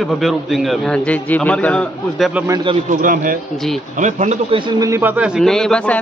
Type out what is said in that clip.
भव्य रूप देंगे अभी। हाँ, जी जी। हमारे यहाँ कुछ डेवलपमेंट का भी प्रोग्राम है जी। हमें फंड तो कहीं से मिल नहीं पाता, ऐसी नहीं बस।